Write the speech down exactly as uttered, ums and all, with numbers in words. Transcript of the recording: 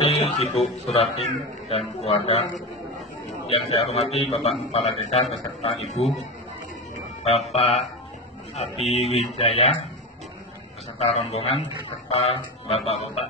Ibu Suratin dan keluarga, yang saya hormati Bapak Kepala Desa beserta Ibu, Bapak Abi Wijaya beserta rombongan, serta Bapak-Bapak.